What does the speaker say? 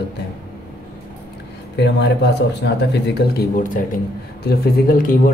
सकते हैं। फिर हमारे पास ऑप्शन आता है physical keyboard setting. तो जो फिजिकल कीबोर्ड